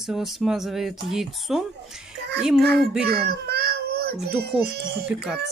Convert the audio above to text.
Его смазывает яйцом, и мы уберем в духовку выпекаться.